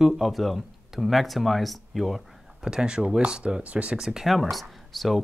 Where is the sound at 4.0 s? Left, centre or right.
Centre.